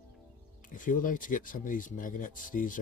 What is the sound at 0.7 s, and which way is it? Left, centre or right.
Speech, left.